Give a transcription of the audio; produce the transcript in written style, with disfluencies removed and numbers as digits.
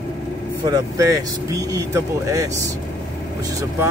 For a BESS, B-E-S-S, which is a